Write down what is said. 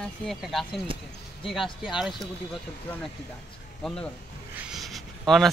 আছি একটা গাছের নিচে, যে গাছটি 250 কোটি বছর পুরানো একটি গাছ। বন্ধ করো।